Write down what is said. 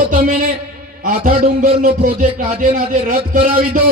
તમે આથા ડુંગરનો પ્રોજેક્ટ આજે ને આજે રદ કરાવી દો.